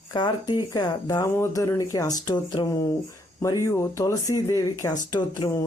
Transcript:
కార్తీక దామోదరునికి అష్టోత్తరము మరియు తులసీదేవికి అష్టోత్తరము.